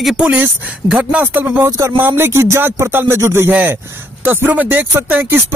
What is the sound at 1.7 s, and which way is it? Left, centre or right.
Speech, right.